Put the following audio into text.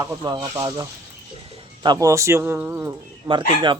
Takot mga kapagaw. Tapos yung marking na.